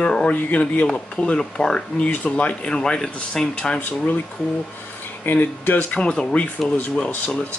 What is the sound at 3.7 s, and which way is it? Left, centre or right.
Speech, left.